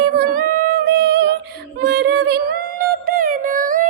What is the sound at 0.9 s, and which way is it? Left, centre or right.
Music, right.